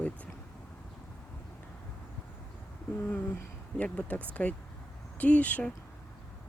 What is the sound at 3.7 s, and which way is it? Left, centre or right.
Speech, centre.